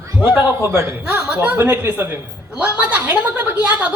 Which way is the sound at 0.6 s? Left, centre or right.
Right.